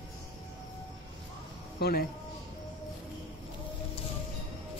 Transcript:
कौन है?